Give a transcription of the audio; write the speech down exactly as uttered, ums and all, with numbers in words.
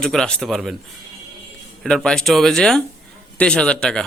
করে আসতে পারবেন। এটার প্রাইসটা হবে যে তেইশ হাজার টাকা।